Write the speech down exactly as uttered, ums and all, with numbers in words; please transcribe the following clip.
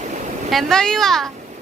എന്തോ ചെയ്യുവാ?